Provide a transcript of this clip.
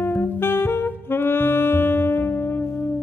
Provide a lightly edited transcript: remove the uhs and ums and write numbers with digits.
(no speech)